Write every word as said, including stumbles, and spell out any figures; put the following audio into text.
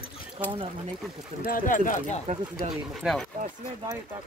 Kao ona manekenka Da, da, da, da. Kako ti dali ima prelepo. Pa sve daju tako.